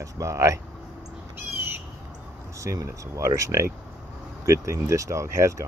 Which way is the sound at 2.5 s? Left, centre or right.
Right.